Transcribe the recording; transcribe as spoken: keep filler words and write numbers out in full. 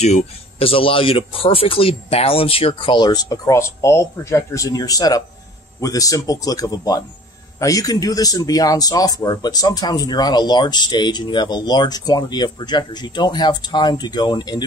Do is allow you to perfectly balance your colors across all projectors in your setup with a simple click of a button. Now you can do this in Beyond software, but sometimes when you're on a large stage and you have a large quantity of projectors, you don't have time to go and individually.